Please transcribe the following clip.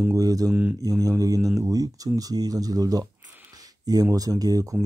연구회 등 영향력 있는 우익 정치단체들도 이에 못지않게.